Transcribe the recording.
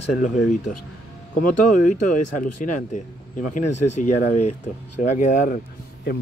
Hacen los bebitos. Como todo bebito es alucinante. Imagínense si Yara ve esto. Se va a quedar en